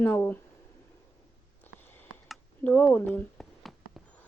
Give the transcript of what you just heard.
Знову. 2-1.